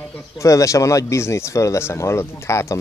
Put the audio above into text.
Fölveszem a nagy bizniszt, fölveszem, hallod? Itt hátam.